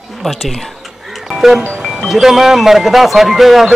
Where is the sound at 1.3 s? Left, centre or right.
Centre.